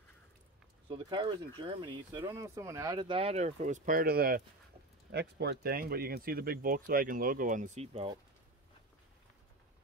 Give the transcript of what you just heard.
So the car was in Germany, so I don't know if someone added that or if it was part of the export thing, but you can see the big Volkswagen logo on the seatbelt.